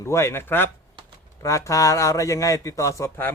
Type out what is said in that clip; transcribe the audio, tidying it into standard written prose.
ด้วยนะครับ ราคาอะไรยังไงติดต่อสอบถาม